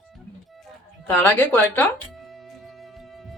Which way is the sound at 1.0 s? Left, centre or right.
Centre.